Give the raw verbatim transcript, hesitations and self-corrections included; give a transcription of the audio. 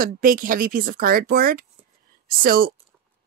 A big heavy piece of cardboard. So